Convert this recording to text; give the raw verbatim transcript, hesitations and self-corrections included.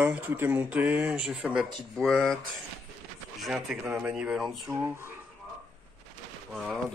Tout est monté, j'ai fait ma petite boîte, j'ai intégré ma manivelle en dessous. Voilà.